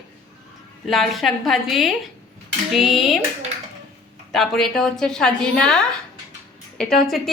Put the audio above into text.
লাল শাক ভাজি, ডিম, তারপরে এটা হচ্ছে সাজিনা, এটা হচ্ছে।